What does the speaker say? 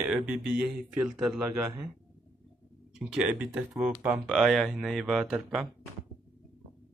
अभी भी यही फिल्टर लगा है क्योंकि अभी तक वो पंप आया ही नहीं, वाटर पंप।